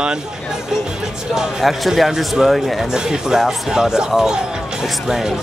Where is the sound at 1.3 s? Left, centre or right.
Centre.